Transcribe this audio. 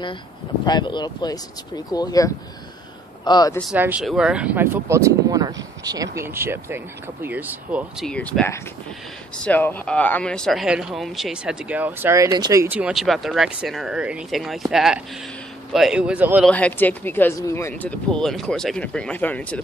In a private little place. It's pretty cool here. This is actually where my football team won our championship thing a couple years, well, 2 years back. So I'm going to start heading home. Chase had to go. Sorry I didn't show you too much about the rec center or anything like that. But it was a little hectic because we went into the pool, and of course I couldn't bring my phone into the